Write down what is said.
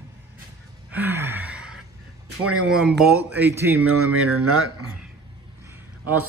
21 bolt, 18 millimeter nut. Also